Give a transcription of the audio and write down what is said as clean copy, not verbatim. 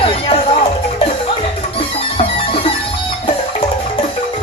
ညာဆောင် ဟုတ်တယ်။